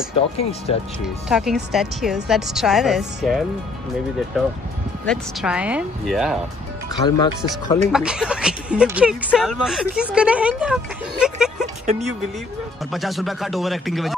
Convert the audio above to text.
Talking statues. Talking statues. Let's try this. Scan, maybe they talk. Let's try it. Yeah. Karl Marx is calling me. Okay. He's gonna hang up. Can you believe that? और 50 रुपया cut over acting के वजह।